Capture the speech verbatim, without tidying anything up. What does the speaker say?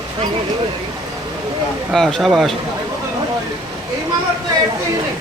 হ্যাঁ, সাবাস।